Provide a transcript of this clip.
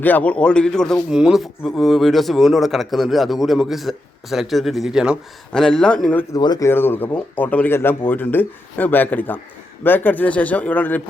Okay, അപ്പോൾ all delete കൊടുത്തപ്പോൾ മൂന്ന് വീഡിയോസ് വീണ്ടും ഇവിടെ കിടക്കുന്നുണ്ട്. അതുകൂടി നമുക്ക് സെലക്ട് ചെയ്തിട്ട് ഡിലീറ്റ് ചെയ്യണം. അങ്ങനെ എല്ലാം നിങ്ങൾ ഇതുപോലെ ക്ലിയർ ചെയ്ത് കൊടുക്കുക. അപ്പോൾ ഓട്ടോമാറ്റിക് എല്ലാം പോയിട്ടുണ്ട്. ബാക്ക് അടിക്കാം. ബാക്ക് അടിച്ചതിന് ശേഷം ഇവിടെ.